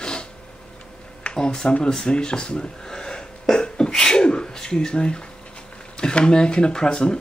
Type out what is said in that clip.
Oh, so I'm going to sneeze just a minute. Excuse me. If I'm making a present.